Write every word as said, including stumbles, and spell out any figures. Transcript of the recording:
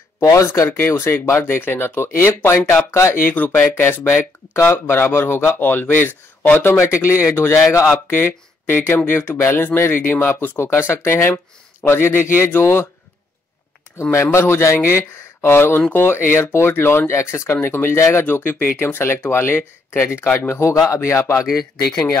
Pause करके उसे एक बार देख लेना। तो एक पॉइंट आपका एक रुपए कैशबैक का बराबर होगा, always automatically add हो जाएगा आपके Paytm gift balance में, रिडीम आप उसको कर सकते हैं। और ये देखिए जो मेंबर हो जाएंगे और उनको airport lounge access करने को मिल जाएगा, जो कि पेटीएम सेलेक्ट वाले क्रेडिट कार्ड में होगा। अभी आप आगे देखेंगे।